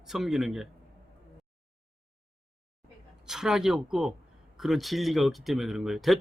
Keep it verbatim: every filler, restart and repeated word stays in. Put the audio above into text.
섬기는 게. 철학이 없고 그런 진리가 없기 때문에 그런 거예요.